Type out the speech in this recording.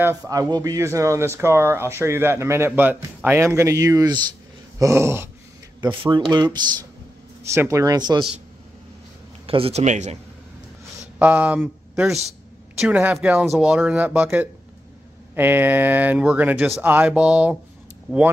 I will be using it on this car. I'll show you that in a minute, but I am going to use the Fruit Loops Simply Rinseless because it's amazing. There's 2.5 gallons of water in that bucket, and we're going to just eyeball 1.